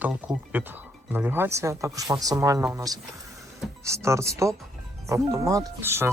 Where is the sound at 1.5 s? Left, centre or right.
Right.